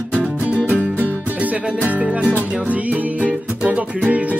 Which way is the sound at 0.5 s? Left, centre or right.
Right.